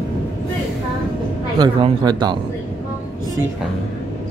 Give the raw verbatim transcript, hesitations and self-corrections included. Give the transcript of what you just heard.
瑞芳快到了，西红。